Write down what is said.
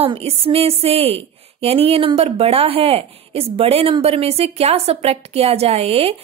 इसमें से, यानी ये नंबर बड़ा है, इस बड़े नंबर में से क्या सब्ट्रैक्ट किया जाए?